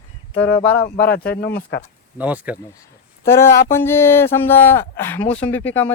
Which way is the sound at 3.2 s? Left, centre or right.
Centre.